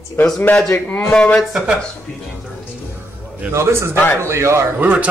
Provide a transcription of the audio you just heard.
Those magic moments. PG-13. No, this is definitely R. We were.